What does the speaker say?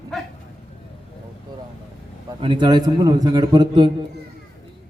आणि चढाई संपूर्ण संघाकडे परततोय.